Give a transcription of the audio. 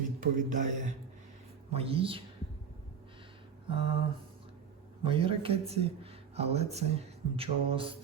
Відповідає моїй ракетці, але це нічого.